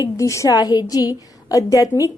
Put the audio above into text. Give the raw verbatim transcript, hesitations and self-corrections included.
एक दिशा आहे जी आध्यात्मिक.